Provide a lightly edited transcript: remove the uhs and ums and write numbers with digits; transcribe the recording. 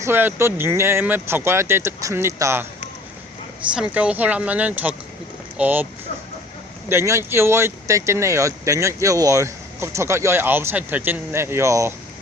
후에 또 닉네임을 바꿔야 될 듯 합니다. 3개월 후라면은 내년 1월 되겠네요. 내년 1월. 그럼 저가 19살 되겠네요.